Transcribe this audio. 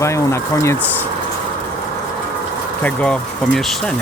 Na koniec tego pomieszczenia.